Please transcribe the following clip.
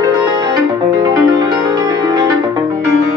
(no speech)